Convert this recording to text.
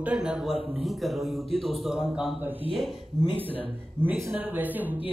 Motor nerve work नहीं कर रही होती है तो उस दौरान काम करती है mix nerve. Mix nerve वैसे होती है।